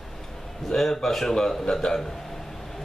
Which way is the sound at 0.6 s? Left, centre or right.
Centre.